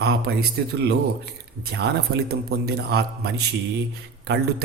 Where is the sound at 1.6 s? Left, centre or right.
Right.